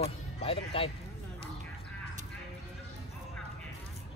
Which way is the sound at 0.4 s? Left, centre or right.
Left.